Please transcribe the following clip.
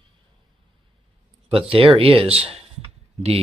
But there is the